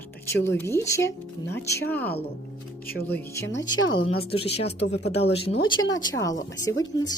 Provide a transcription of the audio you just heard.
Чоловіче начало. Чоловіче начало. У нас дуже часто випадало жіноче начало, а сьогодні у нас